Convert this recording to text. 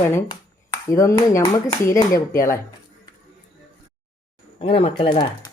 ഇതൊന്നും ഞമ്മക്ക് ശീലമില്ല കുട്ടികളെ. അങ്ങനെ മക്കളേതാ.